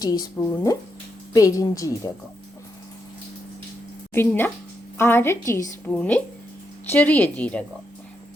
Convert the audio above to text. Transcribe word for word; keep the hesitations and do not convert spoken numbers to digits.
Teaspoon പെരിഞ്ജീരകം, പിന്നെ അര ടീസ്പൂണ് ചെറിയ ജീരകം.